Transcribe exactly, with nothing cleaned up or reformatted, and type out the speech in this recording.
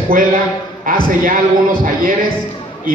Escuela hace ya algunos ayeres.